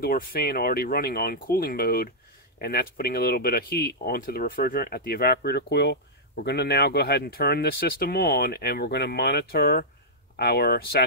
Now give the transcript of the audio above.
Indoor fan already running on cooling mode, and that's putting a little bit of heat onto the refrigerant at the evaporator coil. We're going to now go ahead and turn this system on, and we're going to monitor our